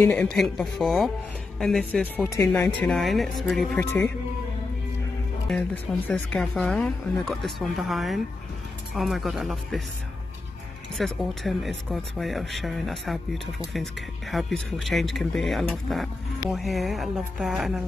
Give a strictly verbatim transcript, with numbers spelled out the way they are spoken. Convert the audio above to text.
Seen it in pink before, and this is fourteen ninety-nine. It's really pretty. Yeah, this one says gather, and I got this one behind. Oh my god, I love this. It says autumn is God's way of showing us how beautiful things, how beautiful change can be. I love that. More here, I love that, and I